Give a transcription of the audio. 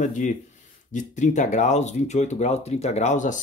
de 30 graus, 28 graus, 30 graus.